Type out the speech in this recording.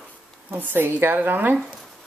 Let's see, you got it on there?